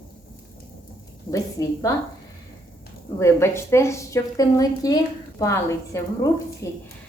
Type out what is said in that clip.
Без світла. Вибачте, що в темноті палиться в грубці.